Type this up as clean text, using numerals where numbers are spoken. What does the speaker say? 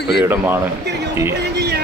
ഒരിടമാണ് ഈ.